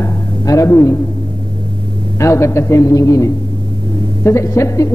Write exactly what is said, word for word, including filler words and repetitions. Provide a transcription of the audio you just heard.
Arabuni au katika sehemu nyingine. Sasa sharti.